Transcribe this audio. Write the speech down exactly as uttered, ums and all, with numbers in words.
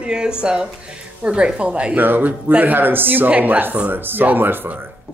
You. So we're grateful that you. No, we, we've been having so much us. fun. So yeah. much fun.